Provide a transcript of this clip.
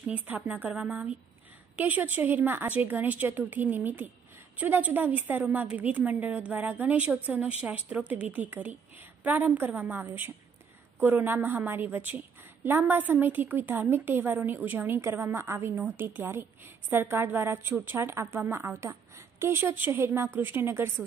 ની સ્થાપના કરવામાં આવી. કેશોદ શહેરમાં આજે ગણેશ ચતુર્થી નિમિત્તે જુદા જુદા વિસ્તારોમાં વિવિધ મંડળો દ્વારા ગણેશોત્સવનો શાસ્ત્રોક્ત વિધિ કરી પ્રારંભ કરવામાં આવ્યો છે. કોરોના મહામારી વચ્ચે લાંબા સમયથી કોઈ ધાર્મિક તહેવારોની ઉજવણી કરવામાં આવી નહોતી, ત્યારે સરકાર દ્વારા છૂટછાટ આપવામાં આવતા કેશોદ શહેરમાં કૃષ્ણનગર.